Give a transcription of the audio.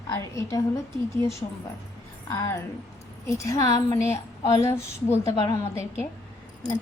আর এটা হলো তৃতীয় সোমবার। আর এটা মানে অলস বলতে পারো আমাদেরকে, মানে।